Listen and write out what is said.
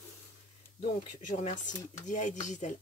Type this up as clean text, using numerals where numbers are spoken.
Donc, je remercie DI Digital.